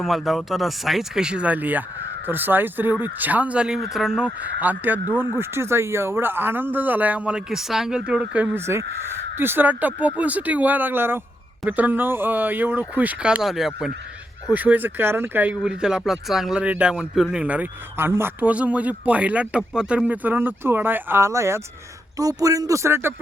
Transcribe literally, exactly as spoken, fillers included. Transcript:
तुम्हाला धावताना साईज कशी झाली या, तर साईज तर एवढी छान झाली मित्रांनो. आणि त्या दोन गोष्टीचा एवढा आनंद झाला आहे आम्हाला की सांगेल तेवढं कमीच आहे. तिसरा टप्पा पण सेटिंग व्हायला लागला राव मित्रांनो. अं, एवढं खुश का झालोय आपण? खुश व्हायचं कारण काय की उद्याला आपला चांगला रेड डायमंड पेरू निघणार आहे. आणि महत्त्वाचं म्हणजे पहिला टप्पा तर मित्रांनो तोडाय आलायच, तोपर्यंत दुसऱ्या टप्प्यात.